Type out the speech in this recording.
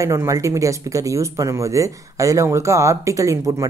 Multimedia speaker use பண்ணும்போது அதில் உங்களுக்கு ஆப்டிக்கல் இன்புட்.